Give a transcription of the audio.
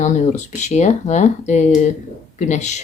İnanıyoruz bir şeye ve güneş.